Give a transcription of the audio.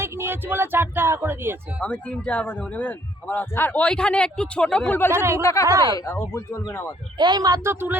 নিয়েছি বলে 4 টাকা করে দিয়েছে। আমি 3 টাকা করে দেবো, নেবেন? আমার আছে। আর ওইখানে একটু ছোট ফুল বলছে 2 টাকা করে। হ্যাঁ, ও ফুল চলবে না আমাদের। এই মাত্র তুলে।